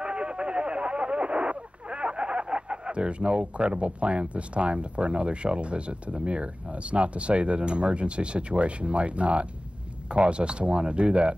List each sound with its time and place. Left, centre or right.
0.0 s speech: right